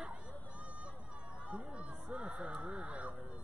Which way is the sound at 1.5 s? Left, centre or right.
Right.